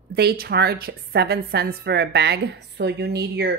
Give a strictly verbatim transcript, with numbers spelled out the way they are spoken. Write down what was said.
They charge seven cents for a bag, so you need your